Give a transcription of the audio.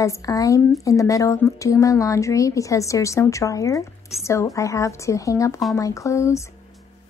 As I'm in the middle of doing my laundry because there's no dryer, so I have to hang up all my clothes.